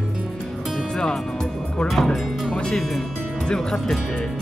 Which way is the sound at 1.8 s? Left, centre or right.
Centre.